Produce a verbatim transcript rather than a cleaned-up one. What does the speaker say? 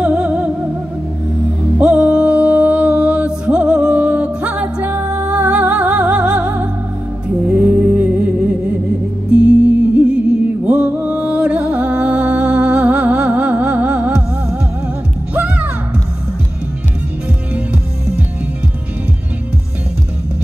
어서 가자 배 띄워라.